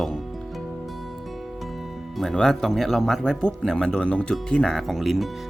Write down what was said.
เหมือนว่าตรงนี้เรามัดไว้ปุ๊บเนี่ยมันโดนตรงจุดที่หนาของลิ้น